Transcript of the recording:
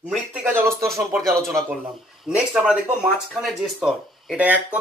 মৃত্তিকা জলস্তর সম্পর্কে আলোচনা করলাম। নেক্সট আমরা দেখবো মাঝখানের যে স্তর, এটা এক।